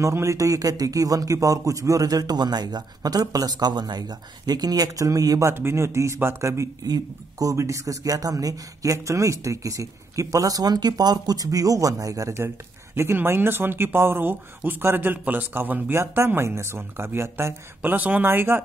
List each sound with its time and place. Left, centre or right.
0.0 s speech: right
5.4 s speech: right
12.9 s speech: right
17.9 s speech: right